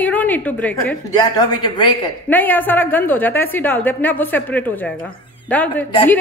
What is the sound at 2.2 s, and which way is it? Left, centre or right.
A woman's voice, centre.